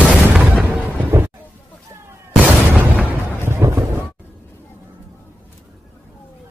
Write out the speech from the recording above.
(no speech)